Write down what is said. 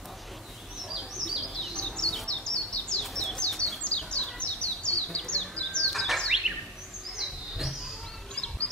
(no speech)